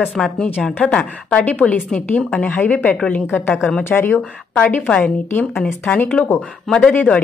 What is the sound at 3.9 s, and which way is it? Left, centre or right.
Speech, left.